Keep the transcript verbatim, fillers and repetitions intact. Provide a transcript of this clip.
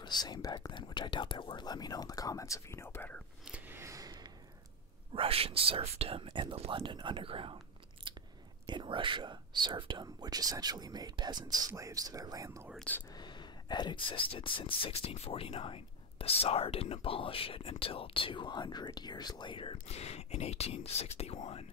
Were the same back then, which I doubt there were. Let me know in the comments if you know better. Russian serfdom and the London Underground. In Russia, serfdom, which essentially made peasants slaves to their landlords, had existed since sixteen forty-nine. The Tsar didn't abolish it until two hundred years later, in eighteen sixty-one.